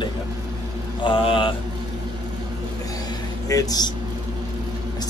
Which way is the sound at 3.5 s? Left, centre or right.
Centre.